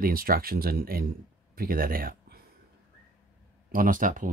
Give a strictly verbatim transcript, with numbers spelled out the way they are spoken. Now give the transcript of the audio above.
The instructions and, and figure that out. When I start pulling.